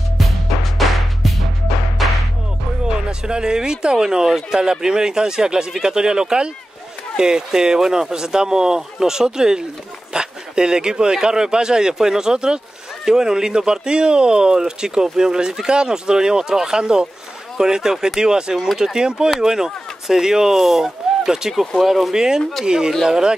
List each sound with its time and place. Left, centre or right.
0.2 s music: centre
2.8 s speech: right; by 22.1 s centre
22.1 s speech: centre